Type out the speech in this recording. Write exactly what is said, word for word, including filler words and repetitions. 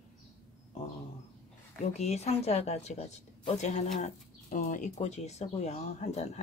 어, 여기 상자가 제가 어제 하나 어, 잎꽂이 쓰고요. 한 잔.